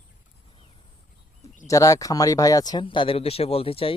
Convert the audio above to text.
যারা খামারি ভাই আছেন তাদের উদ্দেশ্যে বলতে চাই।